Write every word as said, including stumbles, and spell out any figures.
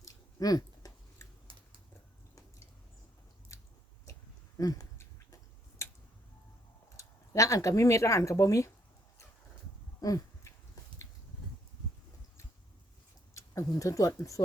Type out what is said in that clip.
อืม อืม ลางอันก็มีเม็ดลางอันก็บ่มี อืม อันหุ่นส่วนตัว